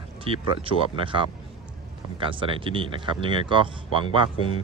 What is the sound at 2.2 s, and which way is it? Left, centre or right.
Speech, centre.